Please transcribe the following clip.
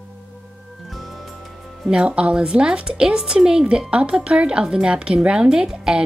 Now all is left is to make the upper part of the napkin rounded and